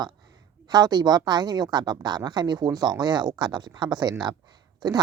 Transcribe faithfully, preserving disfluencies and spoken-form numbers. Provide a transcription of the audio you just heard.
ถ้าเราตีบอสตายก็จะมีโอกาส drop ดาบนะใครมีคูณสองก็จะโอกาส drop สิบห้าเปอร์เซ็นต์นะครับ ซึ่งถาม